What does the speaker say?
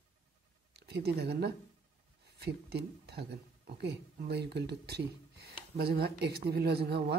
15 थागोन ना, 15 थागोन। अके, होमबा इकुवेल टु 3। होमबा जोंहा एक्सनि भेलुआ जोंहा।